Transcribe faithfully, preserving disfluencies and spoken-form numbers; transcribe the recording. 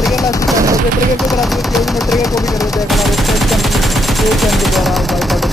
Trigger last trigger को बना दिया, ट्रिगर को भी कर देते हैं हमारे के द्वारा।